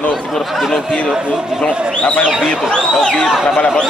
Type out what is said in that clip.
Novo, segura de novo aqui o João. Lá vai o Vitor, é o Vitor, trabalha a bola.